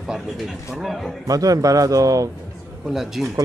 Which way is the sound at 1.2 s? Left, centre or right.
Right.